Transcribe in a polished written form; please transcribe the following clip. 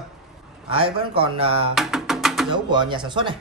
Đấy, vẫn còn dấu của nhà sản xuất này.